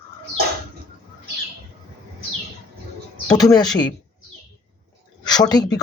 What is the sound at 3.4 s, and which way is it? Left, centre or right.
Speech, centre.